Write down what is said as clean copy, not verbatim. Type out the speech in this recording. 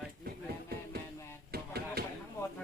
แมนแมนแมน ทั้งหมด